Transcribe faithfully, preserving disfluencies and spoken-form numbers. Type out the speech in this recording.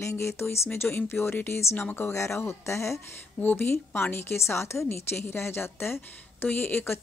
लेंगे तो इसमें जो इम्प्योरिटीज़ नमक वगैरह होता है वो भी पानी के साथ नीचे ही रह जाता है। तो ये एक।